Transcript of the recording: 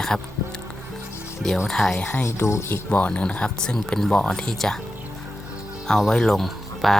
ครับ เดี๋ยวถ่ายให้ดูอีกบ่อหนึ่งนะครับ ซึ่งเป็นบ่อที่จะ เอาไว้ลงปลา